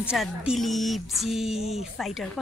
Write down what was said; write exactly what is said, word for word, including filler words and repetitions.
Dilipji fighter.